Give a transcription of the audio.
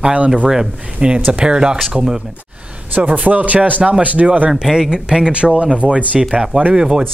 Island of rib, and it's a paradoxical movement. So for flail chest, not much to do other than pain control and avoid CPAP. Why do we avoid